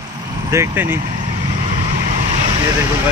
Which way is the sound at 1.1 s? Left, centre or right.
Right.